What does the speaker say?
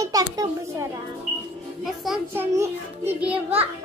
تاكلوا بسرعة هسه نسمي.